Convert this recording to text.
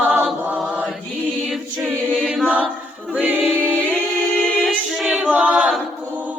Дівчина вишиванку.